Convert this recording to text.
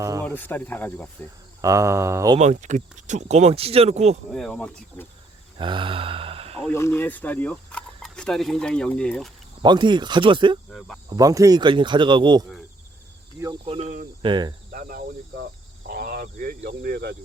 붕어를 수다리 다 가지고 갔어요. 아, 어망 찢어놓고. 네, 어망 찍고. 아, 영리해 수다리요. 수다리 굉장히 영리해요. 망탱이 가져왔어요? 네, 망탱이까지 그냥 가져가고. 네. 이형 거는 예. 나 나오니까 아, 그게 영리해가지고.